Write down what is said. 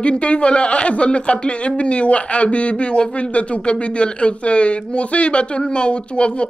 لكن كيف لا أحزن لقتل ابني وحبيبي وفلذة كبدي الحسين؟ مصيبة الموت.